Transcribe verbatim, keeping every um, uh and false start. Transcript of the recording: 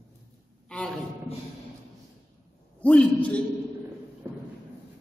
A re ho itswe.